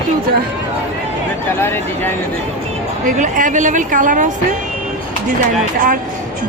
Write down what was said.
Souza. Colour है, design है, देखो। এগুলো অ্যাভেলেবেল কালার আছে, ডিজাইন আছে। আর।